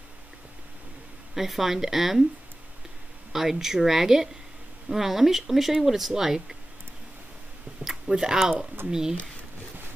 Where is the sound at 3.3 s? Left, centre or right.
Centre.